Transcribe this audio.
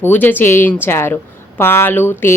పూజ చేయించారు. పాలు,